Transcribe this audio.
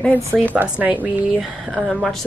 Night's sleep. Last night we watched